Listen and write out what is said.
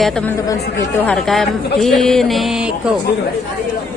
Ya teman-teman, segitu harga dinego.